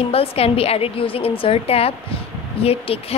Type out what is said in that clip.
Symbols can be added using insert tab, ये टिक है।